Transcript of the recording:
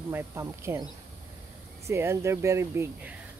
My pumpkin. See, and they're very big.